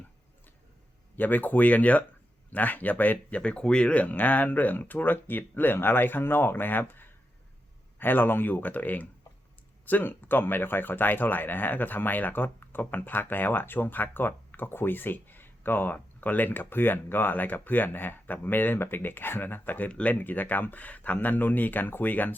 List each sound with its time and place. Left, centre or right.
1.1 s speech: left
19.9 s speech: centre
20.1 s speech: left